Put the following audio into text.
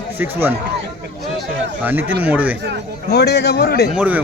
61. हा, नितीन मोडवे. मोडवे का बोरुडे? मोडवे.